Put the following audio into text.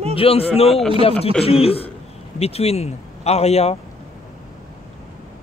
Jon Snow will have to choose between Arya.